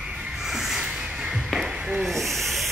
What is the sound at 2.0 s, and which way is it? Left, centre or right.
Owl, centre.